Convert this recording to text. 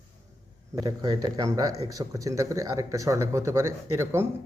দেখো, এটাকে আমরা এক্স অক্ষ চিন্তা করি। আরেকটা সরলরেখা হতে পারে এরকম।